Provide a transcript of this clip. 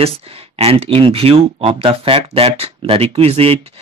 And in view of the fact that the requisite